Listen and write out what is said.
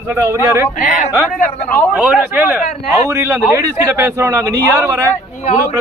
சொல்ற அவர் யாரு? ஆ? அவரு கேளு, அவரு இல்ல, அந்த லேடிஸ் கிட்ட பேசுறோம் நாங்க. நீ யார் வர? உனக்கு.